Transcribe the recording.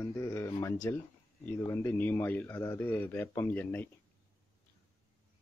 வந்து மஞ்சள், இது வந்து நீம் ஆயில், அதாவது வேப்பம் எண்ணெய்.